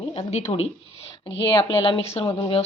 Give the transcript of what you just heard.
अगदी थोडी. आणि हे आपल्याला मिक्सरमधून व्यवस्थित.